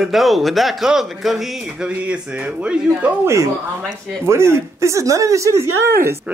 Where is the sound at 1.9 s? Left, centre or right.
Centre.